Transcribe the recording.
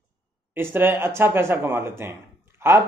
इस तरह अच्छा पैसा कमा लेते हैं। आप।